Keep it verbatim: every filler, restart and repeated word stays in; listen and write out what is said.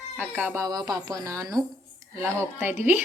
ಅಕ್ಕ, ಬಾವ, ಪಾಪ, ನಾನು ಎಲ್ಲ ಹೋಗ್ತಾ ಇದ್ದೀವಿ.